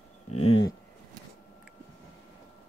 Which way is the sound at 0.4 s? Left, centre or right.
Left.